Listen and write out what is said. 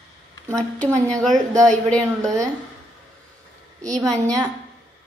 മറ്റു മഞ്ഞകൾ ദാ ഇവിടെയാണുള്ളത്. ഈ മഞ്ഞ.